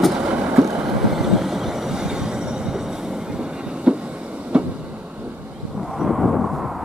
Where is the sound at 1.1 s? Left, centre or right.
Centre.